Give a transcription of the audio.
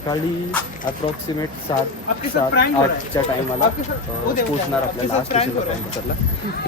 सकाळी अप्रॉक्सिमेट 7, 7, 8च्या टायमाला पोहोचणार आपल्या लास्ट स्टेशनला कोइंबतूरला.